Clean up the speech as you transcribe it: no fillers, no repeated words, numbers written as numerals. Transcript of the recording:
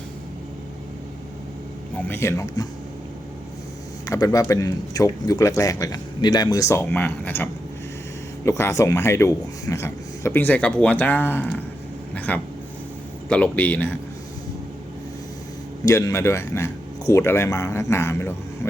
มองไม่เห็นหรอกเนาะ เอาเป็นว่าเป็นโช้คยุคแรกๆเลยกัน นี่ได้มือสองมานะครับ ลูกค้าส่งมาให้ดูนะครับสปริงใส่กับหัวจ้า นะครับ ตลกดีนะฮะ เยินมาด้วยนะขูดอะไรมานักหนาไม่รู้